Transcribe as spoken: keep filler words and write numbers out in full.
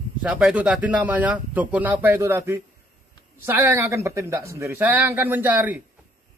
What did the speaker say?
Siapa itu tadi namanya? Dukun apa itu tadi? Saya yang akan bertindak sendiri. Saya yang akan mencari.